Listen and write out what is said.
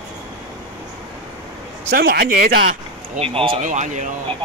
想玩嘢咋？我唔好想玩嘢咯。